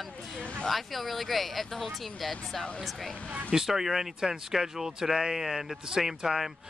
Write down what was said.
I feel really great. The whole team did, so it was great. You start your NE10 schedule today, and at the same time,